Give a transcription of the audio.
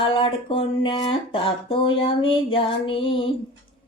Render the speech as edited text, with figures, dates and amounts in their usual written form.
কন্যা তা তো আমি জানি।